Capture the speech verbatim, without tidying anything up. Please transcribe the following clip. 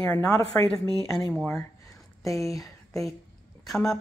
They are not afraid of me anymore. They, they come up.